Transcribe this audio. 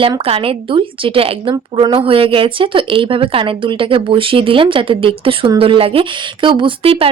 কানের দুল, যেটা একদম পুরনো হয়ে গেছে, তো এইভাবে কানের দুলটাকে বসিয়ে দিলাম যাতে দেখতে সুন্দর লাগে, কেউ বুঝতেই পারবে।